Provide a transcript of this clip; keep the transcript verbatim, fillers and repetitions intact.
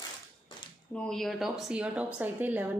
No ear tops. Ear tops అయితే eleven.